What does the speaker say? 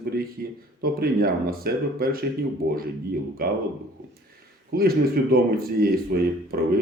Гріхи, то прийняв на себе перший гнів Божий, дії лукавого духу. Коли ж несвідомий цієї своєї провини,